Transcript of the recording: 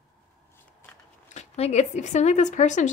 Like, it seems like this person